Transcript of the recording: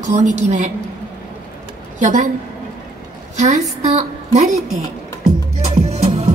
攻撃は4番ファーストマルテ。